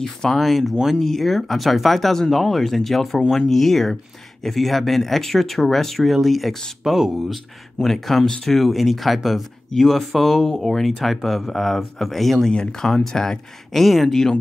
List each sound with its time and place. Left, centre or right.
0.3 s speech: centre
0.9 s speech: centre
12.4 s speech: centre